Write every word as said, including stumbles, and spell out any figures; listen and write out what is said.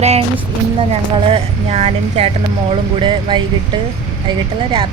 Friends, ഇന്ന് ഞങ്ങൾ ഞാനും ചേട്ടനും മോളും കൂടെ വൈകിട്ട് വൈകിട്ടല്ല രാത്രി.